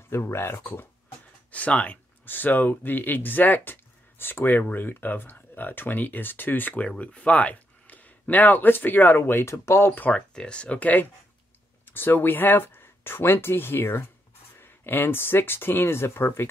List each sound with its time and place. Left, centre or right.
0.1 s speech: left
1.5 s speech: left
2.2 s speech: left
9.5 s speech: left
9.9 s speech: left
10.3 s speech: centre; by 16.4 s left